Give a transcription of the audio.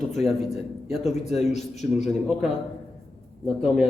To, co ja widzę. Ja to widzę już z przymrużeniem oka, natomiast.